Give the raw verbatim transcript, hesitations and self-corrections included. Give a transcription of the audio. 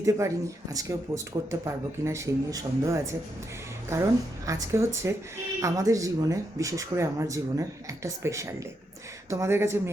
দিতে পারিনি, আজকেও পোস্ট করতে পারবো কিনা সেই নিয়ে সন্দেহ আছে। কারণ আজকে হচ্ছে আমাদের জীবনে, বিশেষ করে আমার জীবনের একটা স্পেশাল ডে। তোমাদের কাছে।